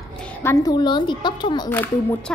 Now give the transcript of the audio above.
Bắn thú lớn thì tốc cho mọi người từ 100.